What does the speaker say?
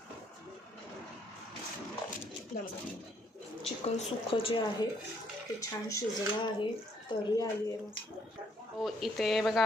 Chicken सुखं जे आहे ते छान शिजलं आहे, तर्री आली आहे मस्त. हो, इथे बघा.